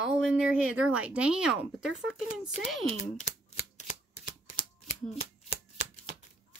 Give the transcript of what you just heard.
All in their head. They're like, damn, but they're fucking insane.